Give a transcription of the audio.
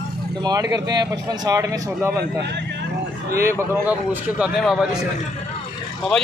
Demand करते हैं 55-60 में 16 बनता है। ये बकरों का पूछ के बताते हैं बाबा जी से। बाबा जी।